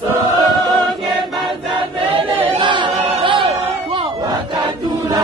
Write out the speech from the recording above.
Nge mbanza velela, wakatula.